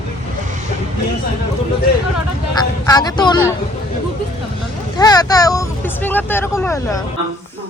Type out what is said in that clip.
আগে তো অন্য, হ্যাঁ, তা ও ফিশ ফিঙ্গার তো এরকম হয় না।